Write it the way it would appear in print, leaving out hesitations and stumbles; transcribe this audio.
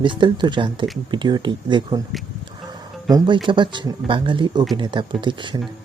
বিস্তারিত জানতে ভিডিওটি দেখুন। মুম্বাই কাঁপাচ্ছেন বাঙালি অভিনেতা প্রতীক সেন।